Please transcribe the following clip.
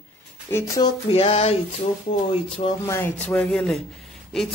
Itu okpia, itu okhuo, itu ọma, itu ẹghele.